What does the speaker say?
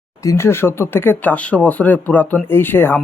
370 থেকে 400 বছরের পুরাতন এই সেই।